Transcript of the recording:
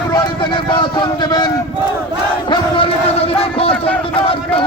ফেব্রুয়ারিতে নির্বাচন দেবেন। ফেব্রুয়ারিতে যদি নির্বাচন দিতে ব্যর্থ।